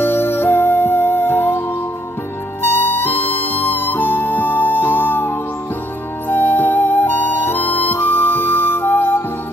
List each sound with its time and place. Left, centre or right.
0.0 s music: left
2.6 s music: left
6.2 s flute: left